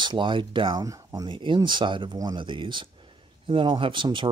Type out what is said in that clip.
Slide down on the inside of one of these, and then I'll have some sort